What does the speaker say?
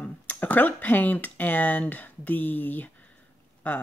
Acrylic paint and the